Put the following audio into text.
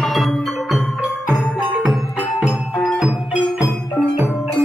(no speech)